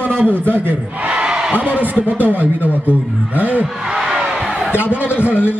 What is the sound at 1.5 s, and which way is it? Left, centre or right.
Speech, right.